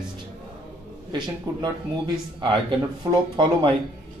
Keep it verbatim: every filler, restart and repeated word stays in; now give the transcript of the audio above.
Patient could not move his eye, cannot follow, follow my.